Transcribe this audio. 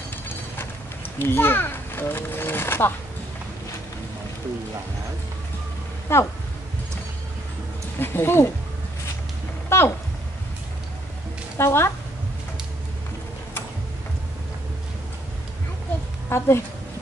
នេះ តោះ ទៅពូទៅទៅអត់អត់ទេ។